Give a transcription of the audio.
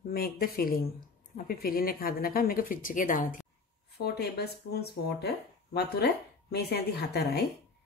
Make the filling. අපි filling එක හදනකම් මේක ෆ්‍රිජ් එකේ දාලා තියෙනවා. 4 tablespoons water, වතුර මේස හැඳි 4යි.